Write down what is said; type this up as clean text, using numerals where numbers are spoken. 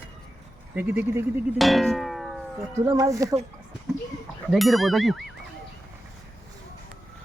দেখি দেখি দেখি দেখি দেখি। তুলে মাছ দেখো। দেখি রে বউ, দেখি।